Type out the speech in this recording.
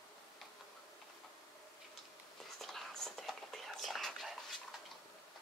Dit is de laatste, denk ik, die gaat slapen.